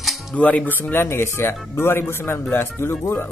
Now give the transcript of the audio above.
2009 nih guys ya, 2019 dulu gue.